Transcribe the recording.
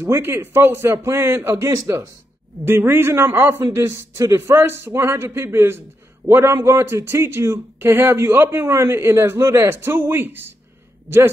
Wicked folks are playing against us. The reason I'm offering this to the first 100 people is what I'm going to teach you can have you up and running in as little as 2 weeks. Just